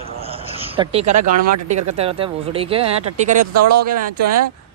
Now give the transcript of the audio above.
टट्टी करे गानवा, टट्टी करते करते भोसड़ी के हैं, टट्टी करे तो तवड़ा हो गया भैंचो है।